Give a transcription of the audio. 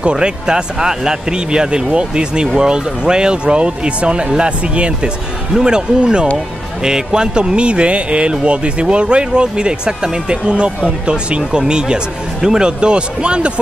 Correctas a la trivia del Walt Disney World Railroad y son las siguientes. Número 1, ¿cuánto mide el Walt Disney World Railroad? Mide exactamente 1.5 millas. Número 2, ¿cuándo fue